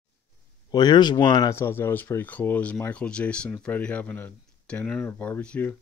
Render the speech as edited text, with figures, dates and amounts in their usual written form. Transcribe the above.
Well, here's one I thought that was pretty cool. Is Michael, Jason, and Freddy having a dinner or barbecue?